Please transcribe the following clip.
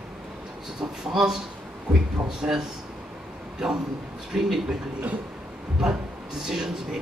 So it's a fast, quick process, done extremely quickly, but decisions made.